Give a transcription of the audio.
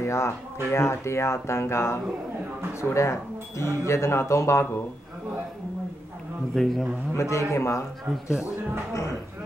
ကဘုရားတရားတန်ခါဆိုတဲ့ဒီယတနာ၃ပါးကို မသေးခင်မှာ မသေးခင်မှာ စိတ်က